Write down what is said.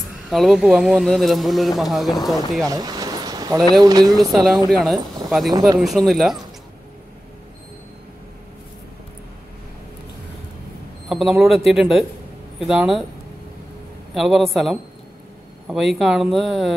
നമ്മളിപ്പോൾ പോകാൻ പോകുന്നത് നിലമ്പൂരിലൊരു മഹാഗണി തോട്ടത്തേക്കാണ്. വളരെ ഉള്ളിലുള്ള സ്ഥലം കൂടിയാണ്. അപ്പോൾ അധികം പെർമിഷനൊന്നുമില്ല. അപ്പോൾ നമ്മളിവിടെ എത്തിയിട്ടുണ്ട്. ഇതാണ് ഞങ്ങൾ പറഞ്ഞ സ്ഥലം. അപ്പോൾ ഈ കാണുന്നത്